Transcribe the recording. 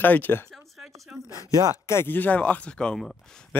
Schuitje. Hetzelfde schuitje, hetzelfde. Ja, kijk, hier zijn we achter gekomen. We